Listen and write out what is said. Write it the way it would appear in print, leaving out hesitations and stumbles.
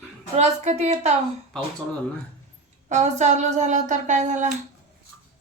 रोज कधी येता? पाऊस चालू झाला ना. पाऊस चालू झाला तर काय झाला?